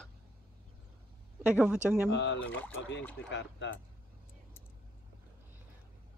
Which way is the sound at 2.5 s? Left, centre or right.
Centre.